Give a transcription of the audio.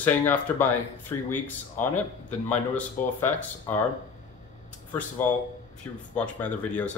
Saying after my 3 weeks on it, then my noticeable effects are, first of all, if you've watched my other videos,